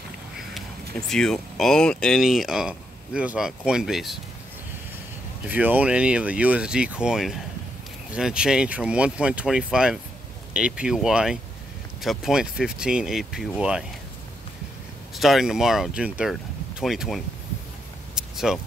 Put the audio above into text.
If you own any, this is on Coinbase. If you own any of the USDcoin, it's going to change from 1.25 APY to 0.15 APY starting tomorrow, June 3rd, 2020. So